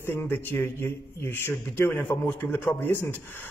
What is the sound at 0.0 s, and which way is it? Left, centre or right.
A man's voice, left.